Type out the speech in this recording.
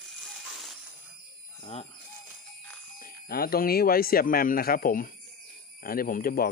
ตรงนี้ไว้เสียบแมมนะครับผม เดี๋ยวผมจะบอก